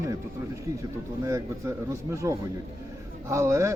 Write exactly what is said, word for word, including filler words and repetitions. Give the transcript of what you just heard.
Тут трошечки інше, тут вони якби це розмежовують. Але